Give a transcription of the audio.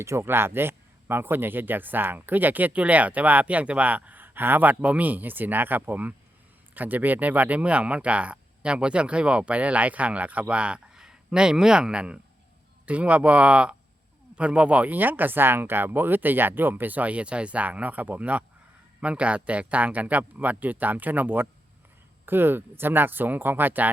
โชคลาภเด้บางคนอยากเฮ็ดอยากสร้าง คืออยากเฮ็ดอยู่แล้ว แต่ว่าเพียงแต่ว่าหาวัดบ่มีจังซี่นะครับผม คันจะไปเฮ็ดในวัดในเมืองมันก็อย่างบ่เที่ยงเคยเว้าไปหลายๆครั้งล่ะครับว่า ในเมืองนั่น ถึงว่าบ่ เพิ่นบ่เว้าอีหยังก็สร้างก็บ่อึดแต่ญาติโยมไปซอยเฮ็ดซอยสร้างเนาะครับผมเนาะ มันก็แตกต่างกันกับวัดอยู่ตามชนบท คือสำนักสงฆ์ของพระอาจารย์